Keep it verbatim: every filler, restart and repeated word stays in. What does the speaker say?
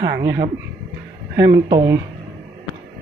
หางเนี่ยครับ ให้มันตรง